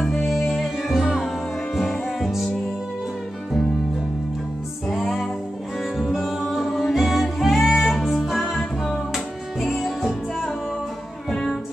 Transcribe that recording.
In her heart had she. Sad and alone at his fine home, he looked all round.